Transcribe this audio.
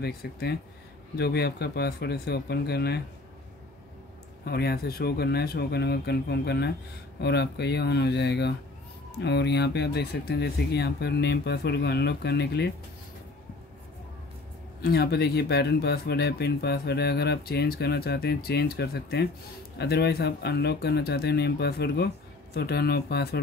देख सकते हैं जो भी आपका पासवर्ड है उसे ओपन करना है और यहाँ से शो करना है। शो करने के बाद कंफर्म करना है और आपका ये ऑन हो जाएगा। और यहाँ पे आप देख सकते हैं जैसे कि यहाँ पर नेम पासवर्ड को अनलॉक करने के लिए यहाँ पे देखिए पैटर्न पासवर्ड है, पिन पासवर्ड है। अगर आप चेंज करना चाहते हैं चेंज कर सकते हैं, अदरवाइज़ आप अनलॉक करना चाहते हैं नेम पासवर्ड को तो turn off password.